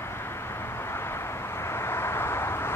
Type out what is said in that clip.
(no speech)